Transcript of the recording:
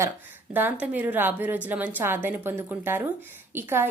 దాంతో మీరు రాబోయే రోజుల్లో మంచి ఆదాయాన్ని పొందుకుంటారు. ఇక.